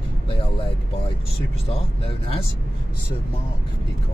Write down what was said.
They are led by superstar known as Sir Mark Peacock.